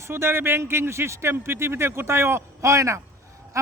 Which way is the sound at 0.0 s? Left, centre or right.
Right.